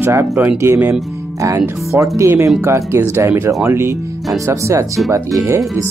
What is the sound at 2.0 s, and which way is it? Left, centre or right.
Speech, right.